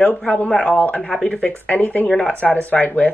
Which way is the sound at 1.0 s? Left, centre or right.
Centre.